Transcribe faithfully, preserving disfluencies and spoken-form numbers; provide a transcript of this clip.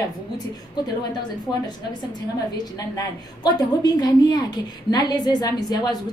Ukuthi kodwa lo one thousand four hundred ngabe sengithenga amaveji nani nani, kodwa ngoba ingane yakhe nalezi ezami ziyakwazi ukuthi.